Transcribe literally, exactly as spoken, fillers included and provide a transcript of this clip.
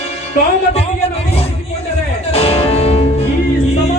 ಕಾಮದೇವಿಯನ್ನು ಅನುಸರಿಸಿಕೊಂಡರೆ ಈ.